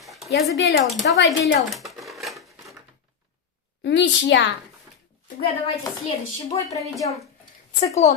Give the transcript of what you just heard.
Я за Белиал. Давай, Белиал. Ничья. Тогда давайте следующий бой проведем. Циклон.